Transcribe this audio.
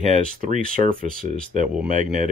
It has three surfaces that will magnetically